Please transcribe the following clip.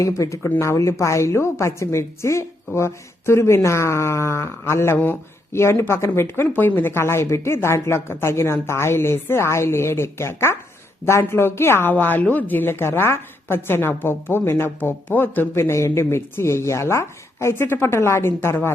పెట్టుకున్న ఉల్లిపాయలు, పచ్చిమిర్చి, తురిమిన అల్లము ఇవన్నీ పక్కన పెట్టుకొని పొయ్యి మీద కళాయి పెట్టి దాంట్లో తగినంత ఆయిల్ వేసి, ఆయిల్ వేడెక్కాక దాంట్లోకి ఆవాలు, జీలకర్ర, పచ్చెనగపప్పు, మినపప్పు, తుంపిన ఎండుమిర్చి వేయాల. అవి చిటపటలాడిన తర్వాత.